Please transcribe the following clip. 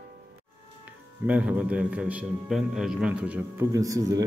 Merhaba değerli kardeşlerim, ben Ercüment Hoca. Bugün sizlere